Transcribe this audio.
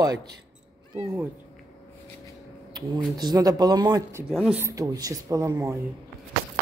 Погодь. Ой, это же надо поломать тебе. А ну стой, сейчас поломаю.